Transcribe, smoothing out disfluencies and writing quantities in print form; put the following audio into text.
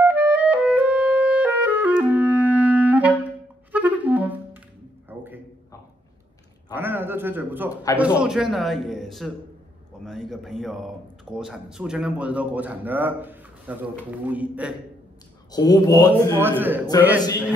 还 OK。好，那这吹嘴不错，还不错。束圈呢也是我们一个朋友国产，束圈跟脖子都国产的，叫做胡脖子，泽西。